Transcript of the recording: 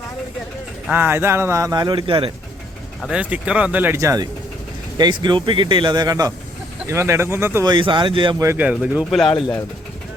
ആ, ഇതാണ് നാലുമണിക്കാരൻ. അതേ സ്റ്റിക്കറോ എന്തെങ്കിലും അടിച്ചാൽ മതി. ഗൈസ്, ഗ്രൂപ്പിൽ കിട്ടിയില്ല. അതേ കണ്ടോ, ഇവൻ നെടുങ്കുന്നത്ത് പോയി സാധനം ചെയ്യാൻ പോയേക്കായിരുന്നു. ഗ്രൂപ്പിൽ ആളില്ലായിരുന്നു.